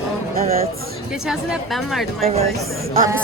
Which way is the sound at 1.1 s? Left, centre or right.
Centre.